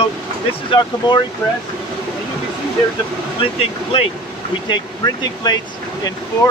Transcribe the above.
This is our Komori press, and you can see there's a printing plate. We take printing plates in four